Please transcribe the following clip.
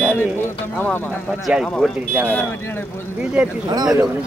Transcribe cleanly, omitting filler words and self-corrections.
பச்சையாளி போட்டுக்கிட்டு தான் வரேன். பிஜேபி சொன்னது ஒன்று.